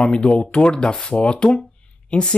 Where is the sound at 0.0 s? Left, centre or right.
Left.